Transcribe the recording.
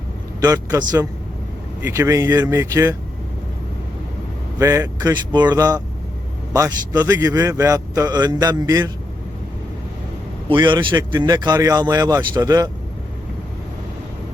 4 Kasım 2022 ve kış burada başladı gibi veyahut da önden bir uyarı şeklinde kar yağmaya başladı.